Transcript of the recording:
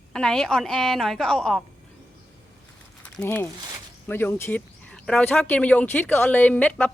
อันไหนอ่อนแอหน่อยก็เอาออก นี่ มะยงชิด เราชอบกินมะยงชิดก็เอาเลยเม็ดมา